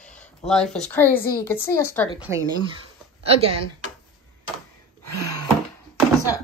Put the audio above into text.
Life is crazy. You can see I started cleaning again. So.